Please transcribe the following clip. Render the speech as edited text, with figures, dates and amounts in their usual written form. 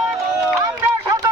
আমরা।